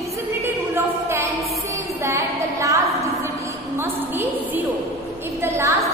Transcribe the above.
Divisibility rule of 10 says that the last digit must be 0. If the last